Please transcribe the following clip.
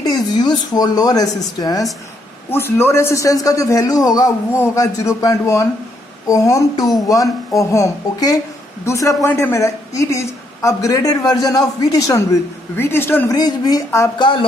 It is use for low resistance. उस low resistance का जो वैल्यू होगा वो होगा 0.1 ohm to 1 ohm. Okay, दूसरा पॉइंट है मेरा, it is upgraded version of Wheatstone bridge. Wheatstone bridge भी आपका।